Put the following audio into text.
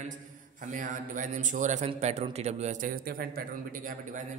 हमें यहाँ device name show हो रहा है friend, patron TWS देख सकते हैं friend. Patron BT का यहाँ पे डिवाइस नेम।